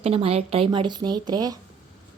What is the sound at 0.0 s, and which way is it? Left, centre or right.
A woman's voice, right.